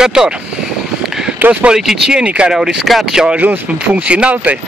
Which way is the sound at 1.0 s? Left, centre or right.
Centre.